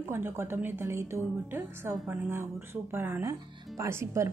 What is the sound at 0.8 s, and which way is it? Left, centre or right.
A woman's voice, right.